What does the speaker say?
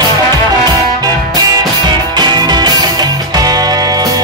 (no speech)